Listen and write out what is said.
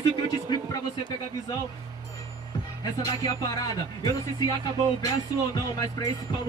Isso que eu te explico pra você pegar a visão. Essa daqui é a parada. Eu não sei se acabou o verso ou não, mas pra esse pau no